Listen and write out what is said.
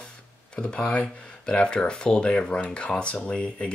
For the Pi, but after a full day of running constantly, it